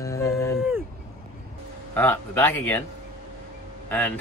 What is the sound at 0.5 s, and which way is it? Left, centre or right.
Speech, centre.